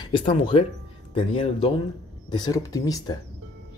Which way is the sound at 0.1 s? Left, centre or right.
Centre.